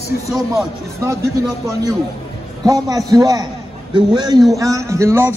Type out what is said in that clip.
You so much. He's not giving up on you. Come as you are. The way you are, He loves.